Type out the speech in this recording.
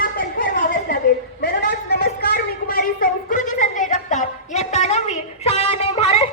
कणखर व्हावेच लागेल. म्हणूनच नमस्कार, मी कुमारी संस्कृती संजय जगताप, इयत्ता 9वी, शाळा महाराष्ट्र.